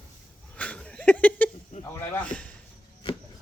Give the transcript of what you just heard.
เอาอะไรบ้าง